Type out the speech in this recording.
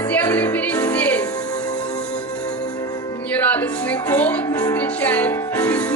Землю Берендей. Нерадостный холод встречает.